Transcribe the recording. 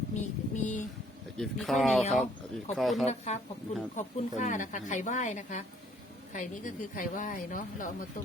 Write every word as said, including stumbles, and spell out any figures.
มีมี กิน มีข้าวเหนียว ครับกิน ขอบคุณ ข้าวครับ นะคะขอบคุณ ครับ ขอบคุณค่านะคะ ไข่ไหว้นะคะ ไข่นี้ก็คือไข่ไหว้เนาะเราเอามาต้ม